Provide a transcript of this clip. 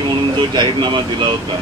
म्हणून जो जाहीरनामा दिला होता.